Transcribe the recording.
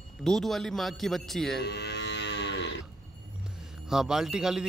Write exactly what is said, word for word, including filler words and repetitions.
दूध वाली माँ की बच्ची है। हाँ, बाल्टी खाली।